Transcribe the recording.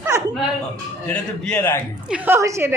সেটা তো বিয়ের আগে। ও, সেটা।